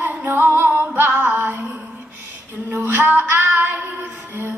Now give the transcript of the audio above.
On by, you know how I feel.